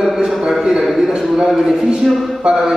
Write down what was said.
Empresa extranjera que tiene asegurado el beneficio para